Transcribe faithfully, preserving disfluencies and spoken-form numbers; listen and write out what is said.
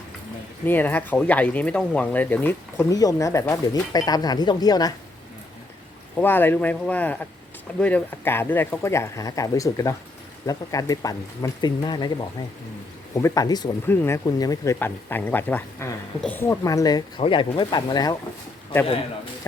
เนี่ยนะฮะเขาใหญ่นี่ไม่ต้องห่วงเลยเดี๋ยวนี้คนนิยมนะแบบว่าเดี๋ยวนี้ไปตามสถานที่ท่องเที่ยวนะ เพราะว่าอะไรรู้ไหมเพราะว่าด้วยอากาศด้วยอะไรเขาก็อยากหาอากาศบริสุทธิ์กันเนาะแล้วก็การไปปั่นมันฟินมากนะจะบอกให้ ผมไปปั่นที่สวนผึ้งนะคุณยังไม่เคยปั่นต่างจังหวัดใช่ป่ะ อ่า มันโคตรมันเลยเขาใหญ่ผมไม่ปั่นมาแล้ว แต่ผม